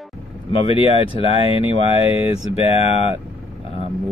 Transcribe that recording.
My video today anyway is about